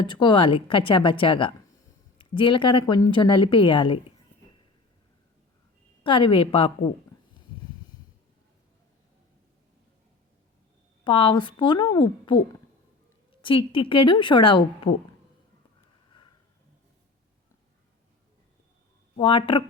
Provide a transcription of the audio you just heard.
దంచుకోవాలి కచ్చాబచ్చాగా. జీలకర్ర కొంచెం నలిపేయాలి. కరివేపాకు, పావు స్పూను ఉప్పు, చిటికెడు సోడా ఉప్పు, వాటర్.